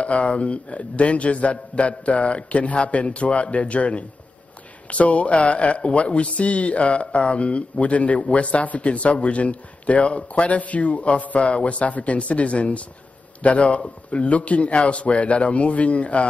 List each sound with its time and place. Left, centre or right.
0.0 s a man's voice: left